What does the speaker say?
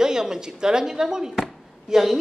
Yang mencipta langit dan bumi. Yang ini.